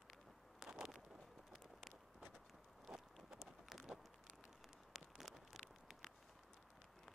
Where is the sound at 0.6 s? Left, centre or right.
Centre.